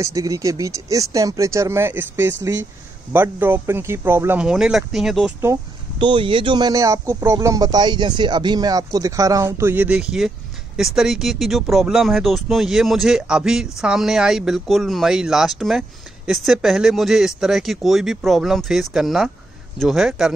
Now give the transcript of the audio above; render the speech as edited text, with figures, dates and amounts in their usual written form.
Degree के बीच। इस temperature में स्पेशली बड ड्रॉपिंग की प्रॉब्लम होने लगती है दोस्तों। तो ये जो मैंने आपको प्रॉब्लम बताई, जैसे अभी मैं आपको दिखा रहा हूँ, तो ये देखिए इस तरीके की जो प्रॉब्लम है दोस्तों, ये मुझे अभी सामने आई बिल्कुल मई लास्ट में। इससे पहले मुझे इस तरह की कोई भी प्रॉब्लम फेस करना जो है करने।